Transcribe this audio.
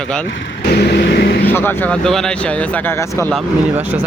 সকাল সকাল সকাল দোকানে এসে চাকা কাজ করলাম, মিনি বাসটা।